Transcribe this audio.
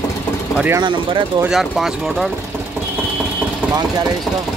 Haryana number है, 2005 model. मांग क्या रहे इसका?